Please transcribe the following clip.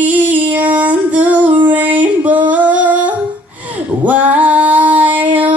Beyond the rainbow, why?